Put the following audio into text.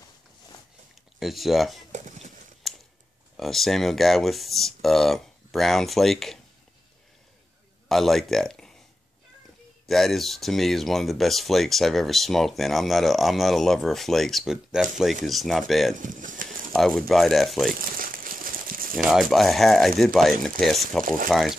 It's Samuel Gawith's brown flake. I like that. That is, to me, is one of the best flakes I've ever smoked. And I'm not a lover of flakes, but that flake is not bad. I would buy that flake. You know, I did buy it in the past a couple of times.